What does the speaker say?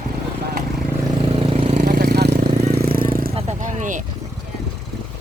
มาแต่ทางนี้.